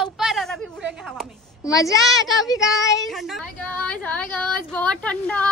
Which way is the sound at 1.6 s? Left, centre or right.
Centre.